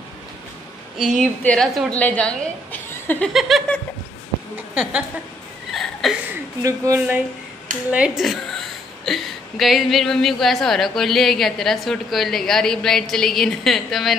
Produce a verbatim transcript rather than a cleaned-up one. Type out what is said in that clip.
ईब तेरा सूट ले जाएंगे। रुको, light light. Guys मेरी मम्मी को ऐसा हो रहा है कोई ले गया तेरा सूट, कोई ले गया, और ये लाइट चलेगी ना तो मैंने।